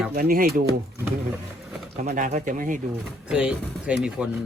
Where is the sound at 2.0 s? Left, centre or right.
Right.